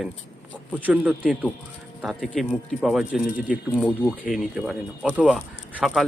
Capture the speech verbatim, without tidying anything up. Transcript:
খুব প্রচণ্ড তেতো, তা থেকে মুক্তি পাওয়ার জন্য যদি একটু মধুও খেয়ে নিতে পারেন, অথবা সকাল।